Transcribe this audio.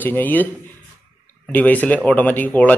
കഴിഞ്ഞാൽ ഈ ഡിവൈസിൽ automatic call.